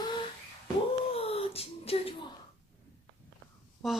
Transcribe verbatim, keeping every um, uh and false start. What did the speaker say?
우와, 진짜 좋아. 와.